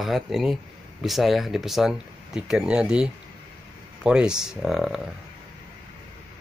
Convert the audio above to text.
Ini bisa ya dipesan tiketnya di Poris. Nah.